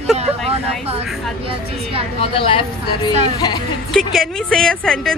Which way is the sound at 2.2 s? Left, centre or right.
Centre.